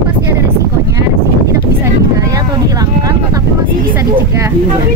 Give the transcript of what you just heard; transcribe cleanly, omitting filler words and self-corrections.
Pasti ada resikonya, resiko tidak bisa dihindari atau dihilangkan, tetapi masih bisa dicegah.